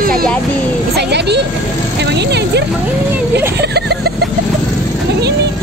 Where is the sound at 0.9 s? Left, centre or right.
Right.